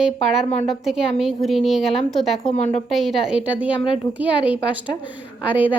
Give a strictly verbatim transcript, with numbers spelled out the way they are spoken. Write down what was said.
এই পাড়ার মণ্ডপ থেকে আমি ঘুরিয়ে নিয়ে গেলাম। তো দেখো মণ্ডপটা, এটা দিয়ে আমরা ঢুকি আর এই পাশটা, আর এই।